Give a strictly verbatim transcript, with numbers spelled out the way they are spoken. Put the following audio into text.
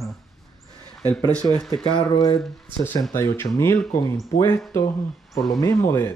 El precio de este carro es sesenta y ocho mil con impuestos, por lo mismo de,